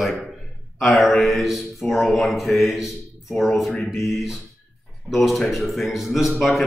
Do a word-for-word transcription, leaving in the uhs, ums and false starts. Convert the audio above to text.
Like I R As, four oh one Ks, four oh three Bs, those types of things. This bucket.